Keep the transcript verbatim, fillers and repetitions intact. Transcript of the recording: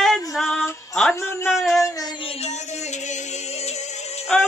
No, ọnụ na.